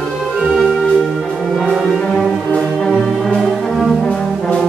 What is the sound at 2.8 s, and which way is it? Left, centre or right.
Music, centre.